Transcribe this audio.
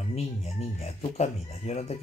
Niña, niña, tú caminas, yo no te